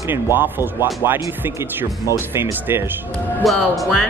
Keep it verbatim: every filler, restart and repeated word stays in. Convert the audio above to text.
And waffles, why, why do you think it's your most famous dish? Well, one,